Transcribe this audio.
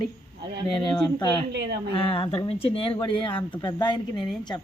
నేనేమంత ఏం లేదమ్మా. అంతకు మించి నేను కూడా అంత పెద్ద ఆయనకి నేనేం చెప్ప.